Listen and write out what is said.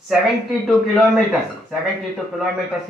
72 kilometers. 72 kilometers.